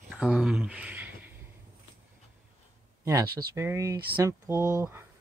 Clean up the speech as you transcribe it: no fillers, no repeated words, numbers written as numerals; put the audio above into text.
Yeah, it's just very simple.